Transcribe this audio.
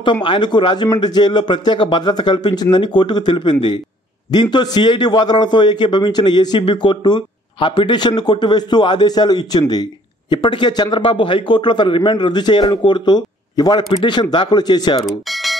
ప్రభుత్వం ఆయనకు రాజమండ్రి జైల్లో ప్రత్యేక భద్రత కల్పించిందని కోర్టుకు తెలిపింది. దీంతో సిఐడి వాదనలతో ఏకీభవించిన ఏసీబీ కోర్టు ఆ పిటిషన్ను కొట్టివేస్తూ ఆదేశాలు ఇచ్చింది. ఇప్పటికే చంద్రబాబు హైకోర్టులో తన రిమాండ్ రద్దు చేయాలని కోరుతూ ఇవాళ పిటిషన్ దాఖలు చేశారు.